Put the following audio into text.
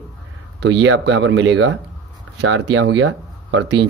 तो ये आपको यहाँ पर मिलेगा 4 तिया हो गया और 3।